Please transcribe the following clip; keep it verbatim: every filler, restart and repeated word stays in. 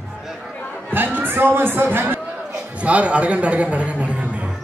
Thank you so much sir. Thank you sir. అడగండి అడగండి అడగండి అడగండి.